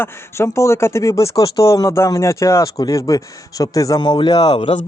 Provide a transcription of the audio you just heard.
Шамполика тобі безкоштовно дам в нятяжку, лиш би, щоб ти замовляв.